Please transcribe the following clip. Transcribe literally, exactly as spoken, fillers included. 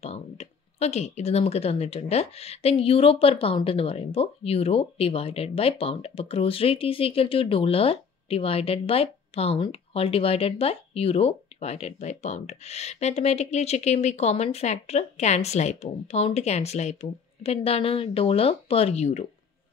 Pound. Okay, ഇത് നമുക്ക് തന്നിട്ടുണ്ട്. Then euro per pound എന്ന് പറയുമ്പോൾ euro divided by pound. അപ്പോൾ cross rate is equal to dollar divided by pound whole divided by euro divided by pound. Mathematically check ചെയ്യുമ്പോൾ ഈ common factor ക്യാൻസലായി പോകും, pound ക്യാൻസലായി പോകും. അപ്പോൾ എന്താണ്? Dollar per euro.